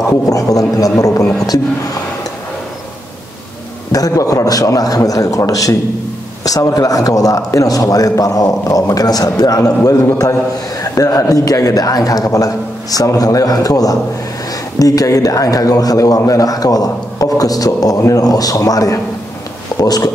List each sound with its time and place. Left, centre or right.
0.3 s a man's voice: left
3.9 s a man's voice: left